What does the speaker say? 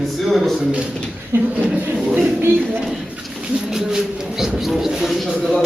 Сили восени. Ну, хочу ще сказати.